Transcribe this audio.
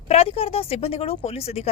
ಪ್ರಾಧಿಕಾರದ ಸಿಬ್ಬಂದಿಗಳು, ಪೊಲೀಸ್ ಅಧಿಕಾರಿ.